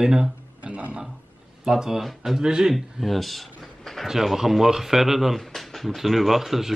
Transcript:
Binnen. En dan laten we het weer zien. Yes. Dus ja, we gaan morgen verder dan. We moeten nu wachten, dus.